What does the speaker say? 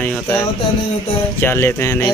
नहीं होता है, क्या होता है नहीं होता है, क्या लेते हैं नहीं।